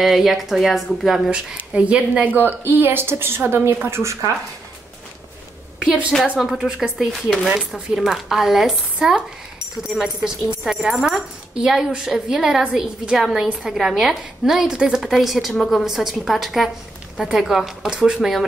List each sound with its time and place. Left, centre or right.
0.0 s a woman's voice: centre
1.7 s speech: centre
2.3 s speech: right
5.8 s a woman's voice: centre